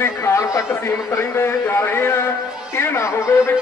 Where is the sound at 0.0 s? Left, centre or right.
Left.